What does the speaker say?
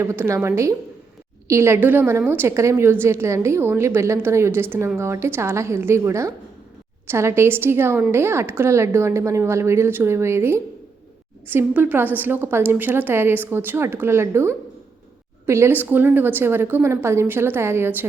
చేయబోతున్నామండి. ఈ లడ్డూలో మనము చక్కెర ఏం యూజ్ చేయట్లేదండి, ఓన్లీ బెల్లంతోనే యూజ్ చేస్తున్నాం కాబట్టి చాలా హెల్తీ కూడా, చాలా టేస్టీగా ఉండే అటుకుల లడ్డు అండి మనం ఇవాళ వీడియోలో చూడబోయేది. సింపుల్ ప్రాసెస్లో ఒక 10 నిమిషాల్లో తయారు చేసుకోవచ్చు అటుకుల లడ్డు. పిల్లలు స్కూల్ నుండి వచ్చే వరకు మనం 10 నిమిషాల్లో తయారు చేయవచ్చు.